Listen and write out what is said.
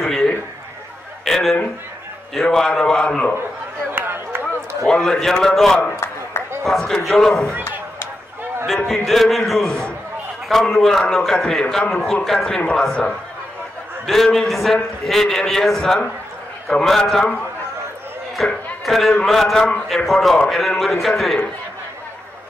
Février enen ƴeewano wanno walla jella ɗon, parce que Jolof depuis 2012 kam nu wonatno quatrième, kam nu ko quatrième place tan. 2017 heeɗi en yeeso tan ko Matam, Kanel, Matam e Podor, enen goni quatrième.